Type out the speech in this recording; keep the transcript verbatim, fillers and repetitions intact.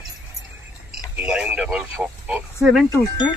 Nine double four. Seven two six.